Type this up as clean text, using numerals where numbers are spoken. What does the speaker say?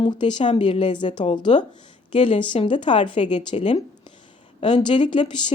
Muhteşem bir lezzet oldu. Gelin şimdi tarife geçelim. Öncelikle pişirmek.